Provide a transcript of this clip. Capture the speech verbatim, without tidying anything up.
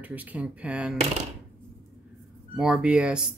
Kingpin, Morbius.